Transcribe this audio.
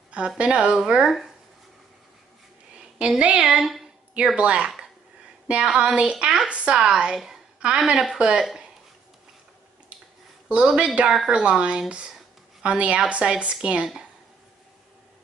Up and over. And then your black. Now on the outside, I'm going to put a little bit darker lines on the outside skin.